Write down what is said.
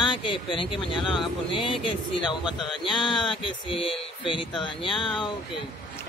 Que esperen que mañana la van a poner, que si la bomba está dañada, que si el fénix está dañado, que...